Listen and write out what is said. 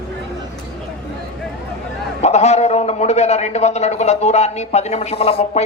16వ round 3200 అడుగుల దూరాన్ని 10 నిమిషముల 30.